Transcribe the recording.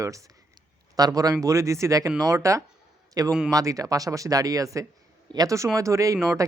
তারপর আমি বলে দিচ্ছি, দেখেন নরটা এবং মাদিটা পাশাপাশি দাঁড়িয়ে আছে। এত সময় ধরে এই নরটা।